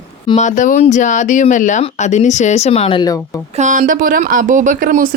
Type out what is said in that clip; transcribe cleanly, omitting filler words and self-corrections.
മതവും ജാതിയുമെല്ലാം അതിനു ശേഷമാണല്ലോ. കാന്തപുരം അബൂബക്കർ.